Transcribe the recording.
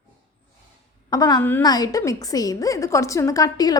അപ്പോൾ നന്നായിട്ട് മിക്സ് ചെയ്ത് ഇത് കുറച്ചൊന്ന് കട്ടിയുള്ള